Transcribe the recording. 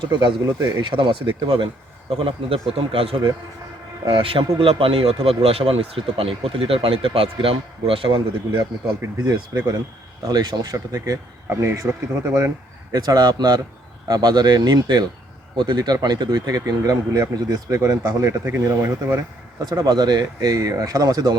ছোটো গাছগুলোতে এই সাদা মাছি দেখতে পাবেন, তখন আপনাদের প্রথম কাজ হবে শ্যাম্পুগুলা পানি অথবা গুঁড়া সাবান মিশ্রিত পানি, প্রতি লিটার পানিতে 5 গ্রাম গুঁড়া সাবান যদি গুলে আপনি তলপিট ভিজে স্প্রে করেন, তাহলে এই সমস্যাটা থেকে আপনি সুরক্ষিত হতে পারেন। এছাড়া আপনার বাজারে নিম তেল প্রতি লিটার পানিতে 2 থেকে 3 গ্রাম গুলে আপনি যদি স্প্রে করেন, তাহলে এটা থেকে নিরাময় হতে পারে। তাছাড়া বাজারে এই সাদামাছি দমন।